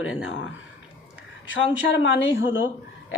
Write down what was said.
নেওয়া। সংসার মানেই হলো।